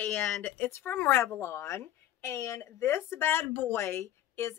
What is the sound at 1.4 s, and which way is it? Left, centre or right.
Speech, left.